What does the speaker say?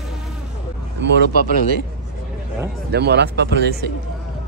Demorou pra aprender? Hã? Demorasse pra aprender isso aí?